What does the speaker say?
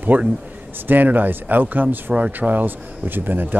Important standardized outcomes for our trials, which have been adopted.